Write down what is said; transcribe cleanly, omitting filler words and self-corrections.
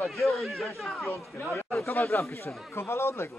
Gdzie oni weszli w piątkę? No ja... Kowal bramkę strzelił. Kowala odległość.